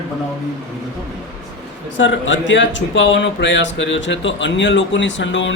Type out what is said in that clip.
બનાવની વિગતો લઈ. સર, હત્યા છુપાવવાનો પ્રયાસ કર્યો છે તો અન્ય લોકોની સંડોવણી?